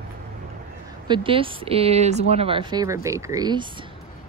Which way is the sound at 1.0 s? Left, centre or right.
Centre.